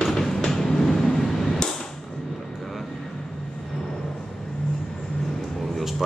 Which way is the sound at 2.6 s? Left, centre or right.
Centre.